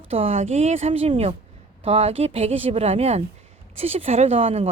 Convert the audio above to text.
더하기 36 더하기 120을 하면 74를 더하는